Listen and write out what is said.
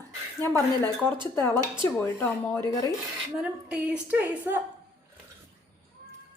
ഞാൻ പറഞ്ഞില്ലേ കുറച്ച് തിളച്ച് പോയിട്ടോ മോരുകറി. എന്നാലും ടേസ്റ്റ് വൈസ്.